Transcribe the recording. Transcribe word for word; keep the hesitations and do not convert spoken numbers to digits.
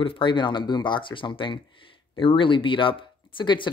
Would have probably been on a boombox or something. They're really beat up. It's a good set.